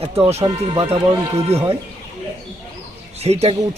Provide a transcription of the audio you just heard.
একটা অশান্তির বাতাবরণ তৈরি হয়, সেইটাকে।